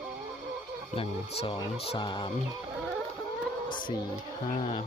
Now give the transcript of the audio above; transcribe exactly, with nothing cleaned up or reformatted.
หนึ่งสองสาม สี่ห้า